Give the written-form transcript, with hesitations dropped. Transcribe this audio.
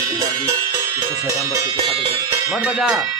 इसको शैतान बच्चे को मत बजा।